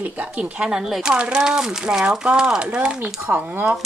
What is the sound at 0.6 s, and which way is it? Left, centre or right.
A woman's voice, centre.